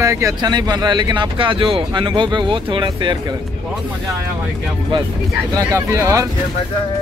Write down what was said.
है कि अच्छा नहीं बन रहा है, लेकिन आपका जो अनुभव है वो थोड़ा शेयर करें। बहुत मजा आया भाई, क्या बस इतना काफी है। और मजा है।